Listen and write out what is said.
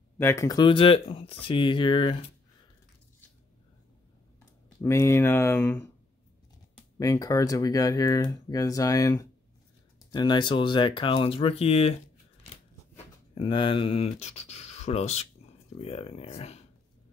That concludes it. Let's see here. Main cards that we got here. We got Zion and a nice little Zach Collins rookie. And then what else do we have in here?